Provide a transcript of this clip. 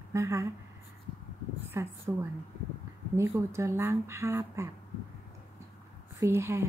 นะคะ สัดส่วน นี่กูจะร่างภาพแบบ freehand.